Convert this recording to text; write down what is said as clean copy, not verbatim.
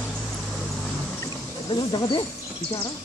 अरे जगह दे, पीछे आ रहा।